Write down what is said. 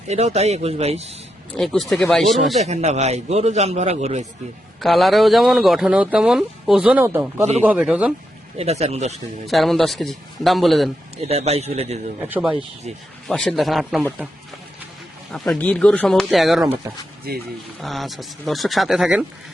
এটাও তাই 21-22। 21 থেকে 22 মাস। গরু দেখেন না ভাই, গরু জান ভরা গরু আজকে। কালারেও যেমন, গঠনেও তেমন, ওজনেও তেমন। কতটুকু হবে এটা ওজন? এটা 4 মণ 10 কেজি ভাই। 4 মণ 10 কেজি। দাম বলে দেন। এটা 22 হলে দিয়ে দেবো। 122। জি। পাশের দেখেন 8 নম্বরটা। আপনার গির গরু সম্ভবত 11 নম্বরটা। জি জি জি। আচ্ছা আচ্ছা, দর্শক সাথে থাকেন।